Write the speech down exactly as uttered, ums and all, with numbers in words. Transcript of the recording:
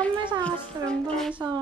선물 사왔어, 명동에서.